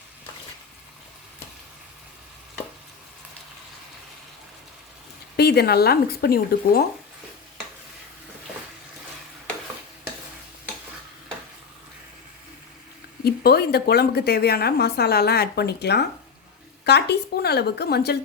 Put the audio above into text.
இப்போ இதை நல்லா மிக்ஸ் பண்ணி விட்டுக்குவோம். இப்போ இந்த குழம்புக்கு தேவையான மசாலாலாம் ஆட் பண்ணிக்கலாம். 1/4 டீஸ்பூன் அளவுக்கு மஞ்சள்.